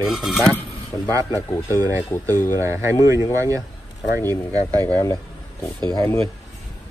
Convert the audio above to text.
Đến phần bát, phần bát là củ từ này, củ từ là 20 nha các bác nhé. Các bác nhìn găng tay của em này, củ từ 20.